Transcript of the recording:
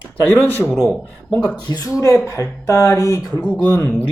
자, 이런 식으로 뭔가 기술의 발달이 결국은 우리